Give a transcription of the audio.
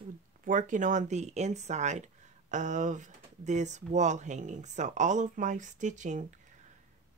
Working on the inside of this wall hanging. So all of my stitching